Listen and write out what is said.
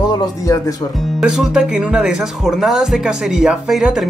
Todos los días de su error. Resulta que en una de esas jornadas de cacería, Feyre termina